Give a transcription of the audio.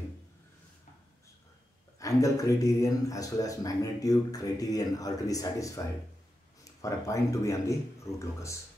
Angle criterion as well as magnitude criterion are to be satisfied for a point to be on the root locus.